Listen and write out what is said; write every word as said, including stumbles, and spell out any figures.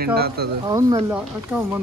മിണ്ടാത്തത്? അതൊന്നല്ല, ഒക്കെ.